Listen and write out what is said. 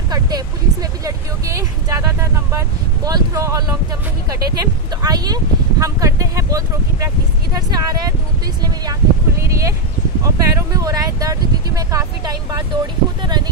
कटते हैं। पुलिस में भी लड़कियों के ज़्यादातर number ball throw और लॉन्ग जंप में ही कटे थे। तो आइए हम करते हैं बॉल थ्रो की प्रैक्टिस। इधर से आ रहा है धूप तो इसलिए मेरी आंखें खुल नहीं रही है और पैरों में हो रहा है दर्द क्योंकि मैं काफ़ी टाइम बाद दौड़ी हूँ। तो रनिंग।